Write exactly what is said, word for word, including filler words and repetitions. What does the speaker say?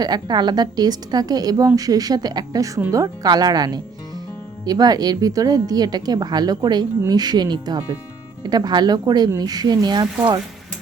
একটা আলাদা টেস্ট থাকে এবং সেই সাথে একটা সুন্দর কালার আনে। এবার এর ভিতরে দিয়ে এটাকে ভালো করে মিশিয়ে নিতে হবে। এটা ভালো করে মিশিয়ে নেওয়ার পর।